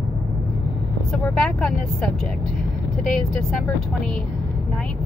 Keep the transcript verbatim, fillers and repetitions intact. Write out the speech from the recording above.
So we're back on this subject. Today is December twenty-ninth.